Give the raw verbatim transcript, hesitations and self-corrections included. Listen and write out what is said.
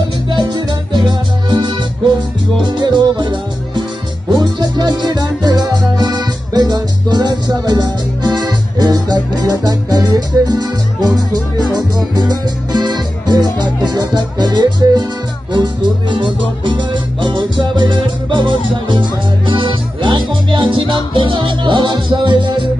Linda chinandegana, contigo quiero bailar. Muchacha chinandegana, vengan todas a bailar. Esta cumbia tan caliente, con su ritmo tropical. Esta cumbia tan caliente, con su ritmo tropical. Vamos a bailar, vamos a gozar. La cumbia chinandegana. Vamos a bailar.